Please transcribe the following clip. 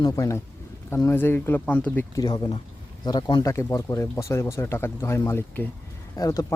উপায় নাই, কারণ এই যে এগুলো পান তো বিক্রি হবে না। যারা কন্টাকে বর করে বছরে বছরে টাকা দিতে হয় মালিককে, এরা তো।